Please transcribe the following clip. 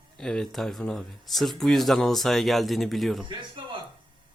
Evet Tayfun abi. Sırf bu yüzden halı sahaya geldiğini biliyorum. Ses de var.